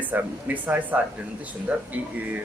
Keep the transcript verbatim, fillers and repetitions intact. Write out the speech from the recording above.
Mesela mesai saatlerinin dışında bir e,